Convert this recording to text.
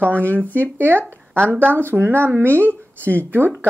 2011 ဢၼ်တၢင်းသုင်ၼမ်ႉမီး 4.9